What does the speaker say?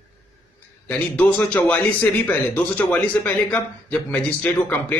यानी 244 से भी पहले। 244 से पहले कब? जब मजिस्ट्रेट को कंप्लेंट।